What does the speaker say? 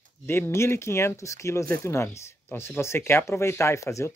de 1.500 quilos de dunamis. Então, se você quer aproveitar e fazer o